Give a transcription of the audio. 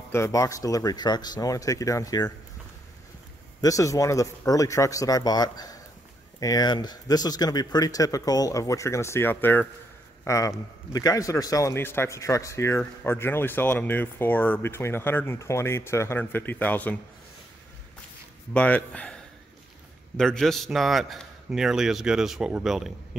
The box delivery trucks, and I want to take you down here. This is one of the early trucks that I bought, and this is going to be pretty typical of what you're going to see out there. The guys that are selling these types of trucks here are generally selling them new for between 120 to 150,000, but they're just not nearly as good as what we're building.